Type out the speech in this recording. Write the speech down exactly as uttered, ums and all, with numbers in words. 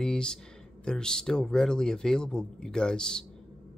That are still readily available, you guys.